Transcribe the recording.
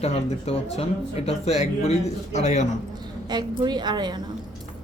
একটা হার দেখতে পাচ্ছেন, এটা হচ্ছে 1 ভরি 2.5 আনা। 1 ভরি 2.5 আনা।